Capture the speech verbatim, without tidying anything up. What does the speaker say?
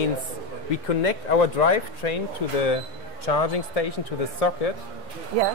Means we connect our drivetrain to the charging station, to the socket. Yes.